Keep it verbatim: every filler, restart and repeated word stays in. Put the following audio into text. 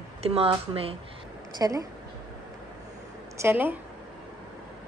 दिमाग में। चलें चलें।